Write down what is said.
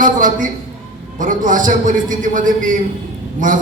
राहतील, परंतु अशा परिस्थितीमध्ये मी माझं.